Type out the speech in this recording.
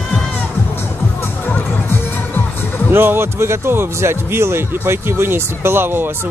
Ну а вот вы готовы взять вилы и пойти вынести Пилавова с